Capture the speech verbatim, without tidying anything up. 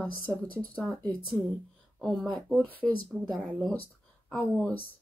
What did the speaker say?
seventeen, two thousand eighteen, on my old Facebook that I lost, I was.